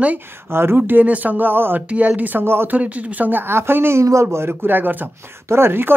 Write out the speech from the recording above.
नै रुट डिएनएससँग, टिएलडीसँग, अथोरिटेटिभसँग आफै नै इन्भल्भ भएर कुरा गर्छ। तर।